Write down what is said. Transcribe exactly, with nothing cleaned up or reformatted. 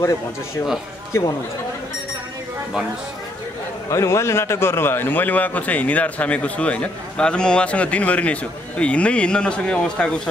भन्छ सेवा के भन्नुहुन्छ? भन्नुहोस्। होइन, उहाँले नाटक गर्नुभयो होइन, मैले उहाँको चाहिँ निधार छामेको छु होइन। आज म उहाँसँग दिनभरि नै छु, हिँड्नै हिँड्न नसक्ने अवस्थाको छ।